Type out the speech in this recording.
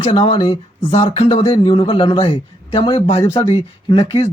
नावाने झारखंडमध्ये निवडणुका लढणार आहे. त्यामुळे भाजपसाठी ही नक्कीच.